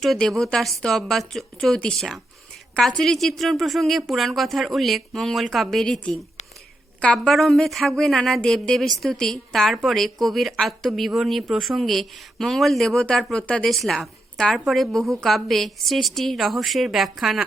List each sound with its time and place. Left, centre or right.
0.0 s a woman's voice: centre
5.8 s a woman's voice: centre
7.3 s a woman's voice: centre
13.7 s a woman's voice: centre